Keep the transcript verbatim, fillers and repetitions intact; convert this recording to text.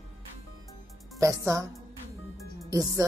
पैसा, इज्जत।